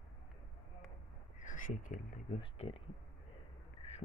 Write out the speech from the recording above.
Şu şekilde göstereyim.